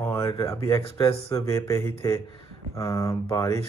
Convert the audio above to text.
और अभी express way पे ही थे, बारिश।